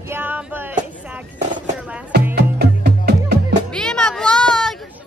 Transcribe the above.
Yeah, but it's sad because this is her last name. Be in my vlog!